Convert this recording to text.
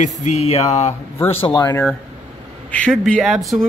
With the Versaliner should be absolutely